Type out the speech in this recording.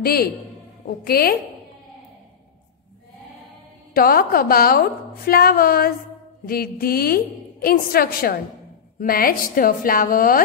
Day. Okay. Talk about flowers. Read the instruction. Match the flowers.